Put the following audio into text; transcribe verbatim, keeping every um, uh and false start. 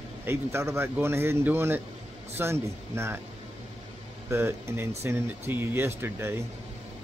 I even thought about going ahead and doing it Sunday night, but and then sending it to you yesterday.